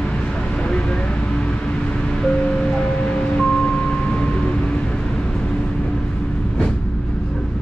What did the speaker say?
(no speech)